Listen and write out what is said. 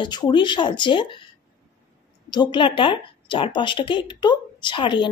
ছুরির সাহায্যে ধোকলাটার চারপাশটাকে একটু ছাড়িয়ে।